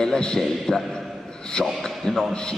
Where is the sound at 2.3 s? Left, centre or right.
Left.